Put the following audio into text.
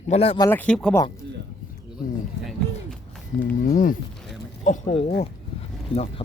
วันละคลิปเขาบอก โอ้โห พี่น้องครับ